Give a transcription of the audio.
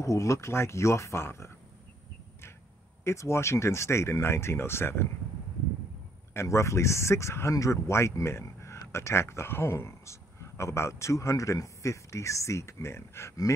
Who looked like your father. It's Washington State in 1907, and roughly 600 white men attack the homes of about 250 Sikh men.